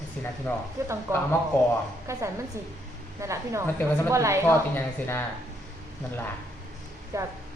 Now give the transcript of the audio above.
สินะพี่น้อง คือต้องกรอง ก็เอามากรอง กระสันมันสินั่นแหละพี่น้อง มันเต็มว่ามัน บ่ไหล ติดข้อ เนาะ ติดหยังสินะนั่นล่ะ กับ